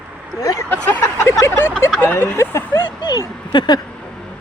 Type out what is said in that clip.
Als.